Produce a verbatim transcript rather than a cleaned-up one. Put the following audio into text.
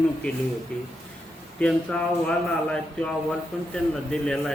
केली होती. त्यांचा अहवाल आला, तो अहवाल पण त्यांना दिलेला आहे.